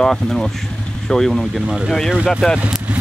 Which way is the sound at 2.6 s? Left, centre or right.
Right.